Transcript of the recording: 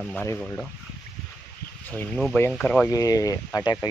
Marigold. So ಇನ್ನೂ ಭಯಂಕರವಾಗಿ attack.